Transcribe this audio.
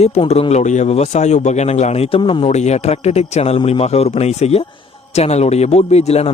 இதே போன்று உங்களுடைய விவசாய உபகரணங்கள் அனைத்தும் நம்மளுடைய Tractor Tech channel மூலியமாக விற்பனை செய்ய சேனலுடைய போர்ட் பேஜில்.